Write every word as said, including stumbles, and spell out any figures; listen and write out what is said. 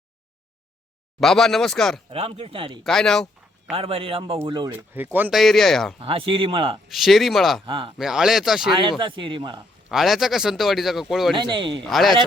बाबा नमस्कार. रामकृष्ण हरी. काय नाव? कारभारी रामभाऊ उलवळे. हे कोणता एरिया आहे हा? हा शेरीमळा. शेरीमळा. हा. म्हणजे आळ्याचा शेरी? आळ्याचा शेरीमळा. आळ्याचा का संतवाडीचा का कोळवाडीचा? नाही नाही. आळ्याचा.